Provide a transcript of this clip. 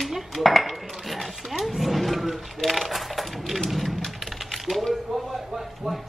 Gracias.